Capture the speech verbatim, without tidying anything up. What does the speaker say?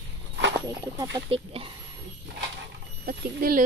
Oke, kita petik. Petik dulu.